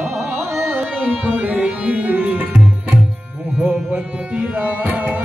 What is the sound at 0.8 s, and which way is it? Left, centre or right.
Music, right.